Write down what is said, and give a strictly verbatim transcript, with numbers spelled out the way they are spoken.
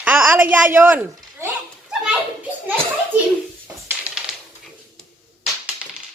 เอาอารยาโยน ทำไมพี่ชนะไม่จริง